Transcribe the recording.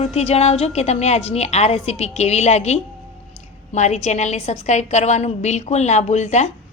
જરૂરથી જણાવજો કે તમને આજની આ રેસીપી કેવી લાગી. મારી ચેનલને સબસ્ક્રાઈબ કરવાનું બિલકુલ ના ભૂલતા.